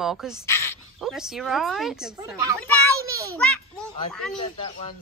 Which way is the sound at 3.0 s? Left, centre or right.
Centre.